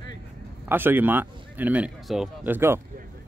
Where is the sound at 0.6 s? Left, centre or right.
Centre.